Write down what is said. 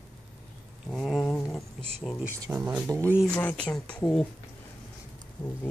And let me see, this time I believe I can pull.